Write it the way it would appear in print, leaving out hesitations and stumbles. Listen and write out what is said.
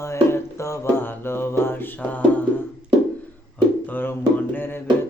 এত ভালোবাসা? তোর মনের।